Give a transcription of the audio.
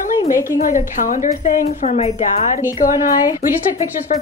Making like a calendar thing for my dad. Nico and I, we just took pictures for